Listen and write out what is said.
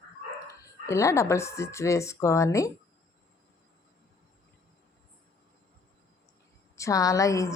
ఇలా double stitch వేసుకోవాలి. చాలా ఈజీ.